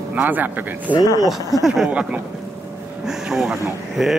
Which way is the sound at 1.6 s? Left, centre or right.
Centre.